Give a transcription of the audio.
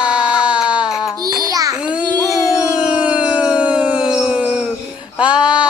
Iya.